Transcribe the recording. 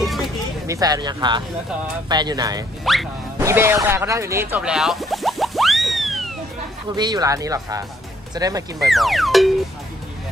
มีแฟนหรือยังคะ แฟนอยู่ไหน อีเบลแฟนเขานั่งอยู่นี่จบแล้ว คุณพี่อยู่ร้านนี้เหรอคะ จะได้มากินบ่อยๆ